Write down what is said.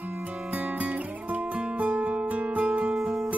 (no speech)